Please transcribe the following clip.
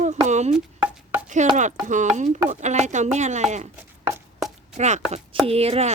วกหอม แครอทหอมพวกอะไรต่อมีอะไรอะ รากผักชีราก